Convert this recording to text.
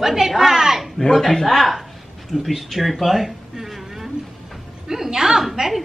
Birthday pie. Look at that. A piece of cherry pie. Yum, very.